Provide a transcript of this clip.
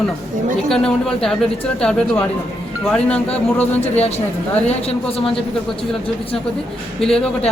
ఇక్కడనే ఉండి వాళ్ళు ట్యాబ్లెట్ ఇచ్చారు, ట్యాబ్లెట్లు వాడినాం. వాడినాక 3 రోజుల నుంచి రియాక్షన్ అవుతుంది. ఆ రియాక్షన్ కోసం అని చెప్పి ఇక్కడికి వచ్చి వీళ్ళకి చూపించిన కొద్దీ వీళ్ళు ఏదో ఒక.